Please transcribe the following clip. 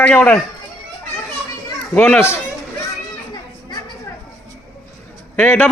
केवढा आहे? गोनस. हे डबा.